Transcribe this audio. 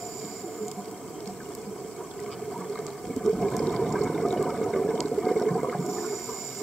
(no speech)